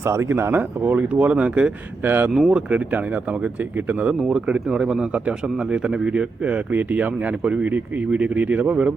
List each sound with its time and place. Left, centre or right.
0.0 s speech: right
0.3 s speech: right
0.8 s speech: right
2.0 s speech: right
2.3 s speech: centre
4.1 s speech: centre